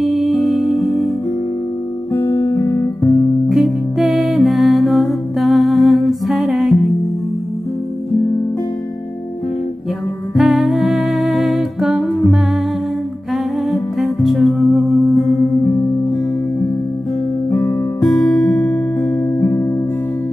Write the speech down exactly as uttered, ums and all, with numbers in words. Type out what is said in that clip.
그때 나눴던 사랑이 영원할 것만 같았죠.